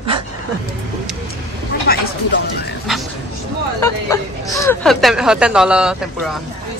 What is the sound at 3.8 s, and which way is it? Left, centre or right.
Speech, centre.